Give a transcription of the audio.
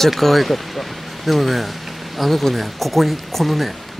ちゃ可愛かった。でもね、あの子ね、ここに、このね。